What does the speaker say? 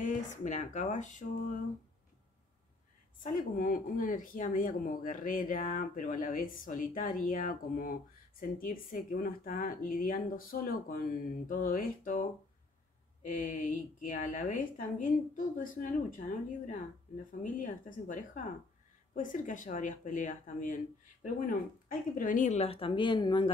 Mira, caballo. Sale como una energía media como guerrera, pero a la vez solitaria, como sentirse que uno está lidiando solo con todo esto y que a la vez también todo es una lucha, ¿no, Libra? En la familia, estás en pareja, puede ser que haya varias peleas también, pero bueno, hay que prevenirlas también, no engañar.